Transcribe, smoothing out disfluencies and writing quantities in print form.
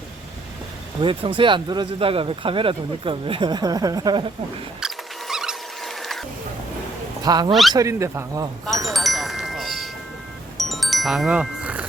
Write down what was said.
왜 평소에 안 들어주다가 왜 카메라 도니까 왜? 방어철인데 방어. 맞아, 맞아. 방어.